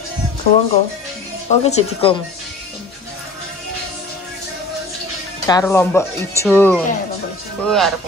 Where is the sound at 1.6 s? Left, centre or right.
Centre.